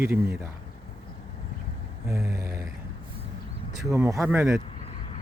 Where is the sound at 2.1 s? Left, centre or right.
Centre.